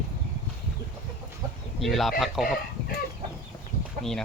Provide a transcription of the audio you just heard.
นี่เวลาพักเขาครับ นี่นะ